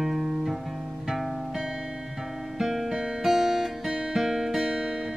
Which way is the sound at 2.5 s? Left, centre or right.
Centre.